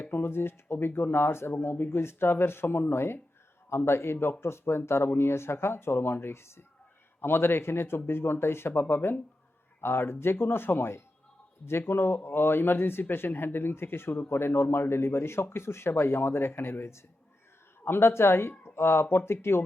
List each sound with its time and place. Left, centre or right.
0.0 s speech: left